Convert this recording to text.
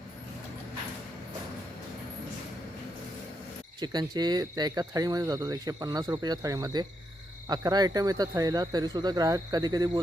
चिकनचे त्या एका थाळीमध्ये जातात, 150 रुपयाच्या थाळीमध्ये 11 आयटम येतात थाळीला. तरीसुद्धा ग्राहक कधी कधी बोल.